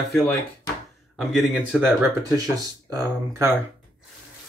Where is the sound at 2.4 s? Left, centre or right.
Centre.